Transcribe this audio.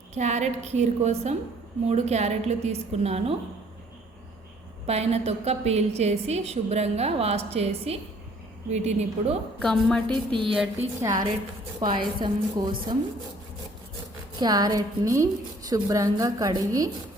Carrot kheer కోసం 3 క్యారెట్లు తీసుకున్నాను. పైన తొక్క పీల్ చేసి శుభ్రంగా వాష్ చేసి వీటిని ఇప్పుడు కమ్మటి తీయటి క్యారెట్ పాయసం కోసం క్యారెట్ని శుభ్రంగా కడిగి.